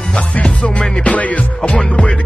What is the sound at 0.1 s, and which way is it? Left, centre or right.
Music, left.